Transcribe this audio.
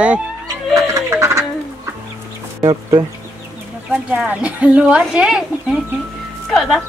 Peb. Luag tsi. Koj tab.